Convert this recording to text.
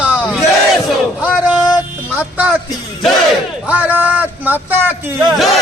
भारत माता की जय! भारत माता की.